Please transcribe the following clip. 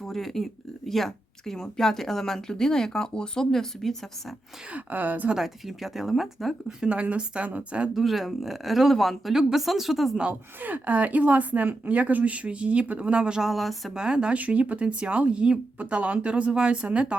І є, скажімо, п'ятий елемент, людина, яка уособлює в собі це все. Згадайте фільм "П'ятий елемент", так, фінальну сцену, це дуже релевантно. Люк Бессон що-то знав. І, власне, я кажу, що вона вважала себе, да, що її потенціал, її таланти розвиваються не так.